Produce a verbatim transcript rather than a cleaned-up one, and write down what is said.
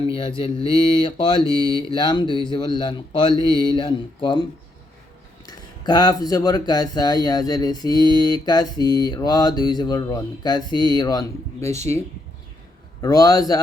ইয়া জের লি, কলি, লাম দুই জবর লান, কলিলান কম। কাফ জবর কাসা, ইয়া জের সি, কাসি, র দুই জবর রন, কাসি রন বেশি। র।